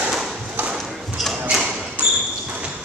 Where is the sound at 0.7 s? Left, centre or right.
Centre.